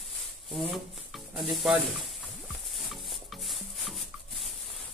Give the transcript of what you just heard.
Vamos adequar ali.